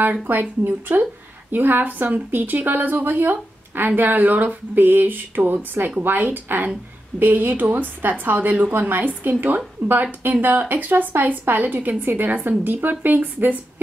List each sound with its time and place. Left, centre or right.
0.0 s a woman's voice: right